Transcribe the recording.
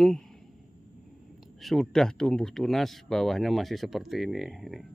Sudah tumbuh tunas, bawahnya masih seperti ini.